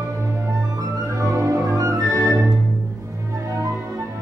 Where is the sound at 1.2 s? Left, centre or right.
Right.